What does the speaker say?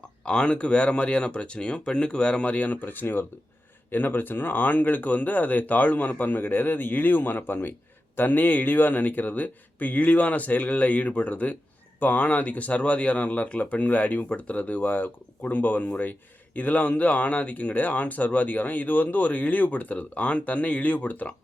ஆணுக்கு வேறு மாதிரியான பிரச்சனையும் பெண்ணுக்கு வேறு மாதிரியான பிரச்சனையும் வருது. என்ன பிரச்சனைனா, ஆண்களுக்கு வந்து அது தாழ்வு மனப்பான்மை கிடையாது, அது இழிவு மனப்பான்மை. தன்னையே இழிவாக நினைக்கிறது, இப்போ இழிவான செயல்களில் ஈடுபடுறது. இப்போ ஆணாதிக்க சர்வாதிகாரம்லாம் இருக்குல்ல, பெண்களை அடிமைப்படுத்துறது, குடும்ப வன்முறை, இதெல்லாம் வந்து ஆணாதிக்கம் கிடையாது, ஆண் சர்வாதிகாரம். இது வந்து ஒரு இழிவுபடுத்துறது, ஆண் தன்னை இழிவுபடுத்துகிறான்.